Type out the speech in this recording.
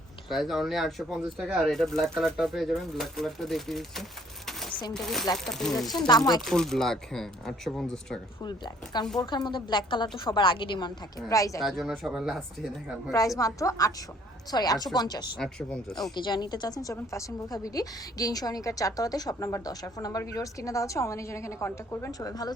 Price only 850 টাকা। আর এটা black কালারটা পেয়ে যাবেন, ব্ল্যাক কালারটা দেখিয়ে দিচ্ছি। সেমটা ব্ল্যাকটা পেয়ে যাচ্ছেন, দামও একই। ফুল ব্ল্যাক, হ্যাঁ, 850 টাকা। ফুল ব্ল্যাক, কারণ বোরখার মধ্যে ব্ল্যাক কালার তো সবার আগে ডিমান্ড থাকে। প্রাইস তার জন্য সবার লাস্টে দেখানো। প্রাইস মাত্র 800, সরি, 850। 850। ওকে, যা নিতে চাচ্ছেন চলুন ফ্যাশন বোরখা বিডি, গ্রিন স্বর্ণিকার চারতলাতে, শপ নাম্বার 10। আর ফোন নাম্বার ভিডিওর স্ক্রিনে দেওয়া আছে, অনলাইনের জন্য এখানে কন্ট্যাক্ট করবেন। সবাই ভালো।